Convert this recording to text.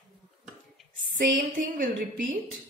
Same thing will repeat.